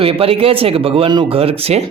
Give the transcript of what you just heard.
વેપારી કહે છે કે ભગવાનનું ઘર છે.